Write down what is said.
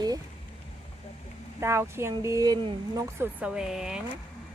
ดาวเคียงดิน นกสุดแสวง